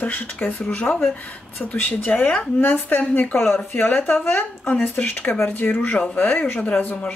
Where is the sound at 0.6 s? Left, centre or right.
Left.